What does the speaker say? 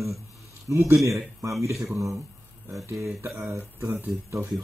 Nu mu gënee rek, maanaam ñu defee ko noonu te tasante tawfiix.